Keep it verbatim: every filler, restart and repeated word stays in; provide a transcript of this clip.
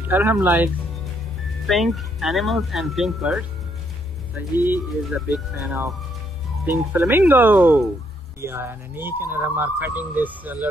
Arham likes pink animals and pink birds, so he is a big fan of pink flamingo. Yeah, and Anik and Arham are petting this uh,